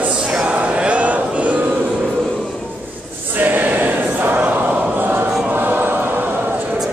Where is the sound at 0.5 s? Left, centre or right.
Right.